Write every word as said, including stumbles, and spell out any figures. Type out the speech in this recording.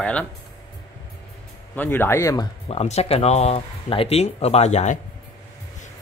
Khỏe lắm, nó như đẩy em mà, mà âm sắc là nó nảy tiếng ở ba giải.